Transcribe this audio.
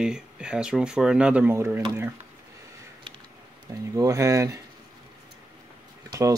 It has room for another motor in there. And you go ahead, you close.